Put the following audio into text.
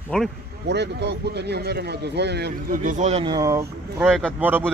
Molim? Projekat ovog puta nije u merama dozvoljen, jer dozvoljen projekat mora bude.